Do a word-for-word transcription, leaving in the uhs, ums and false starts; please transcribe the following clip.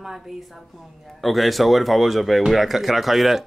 My babe, stop calling me that. Okay, so what if I was your babe? Would I, can I call you that?